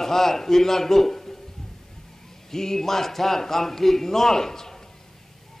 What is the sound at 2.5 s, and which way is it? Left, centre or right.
A man's voice, centre.